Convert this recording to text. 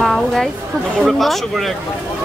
Wow guys, খুব সুন্দর। 500 করে একদম।